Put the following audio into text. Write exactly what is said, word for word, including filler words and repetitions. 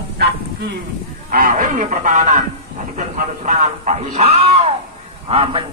Kaki ah, ini pertahanan. Jadikan satu serangan Faisal. Ah,